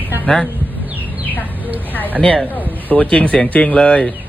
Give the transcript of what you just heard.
นะ อันเนี้ยตัวจริงเสียงจริงเลย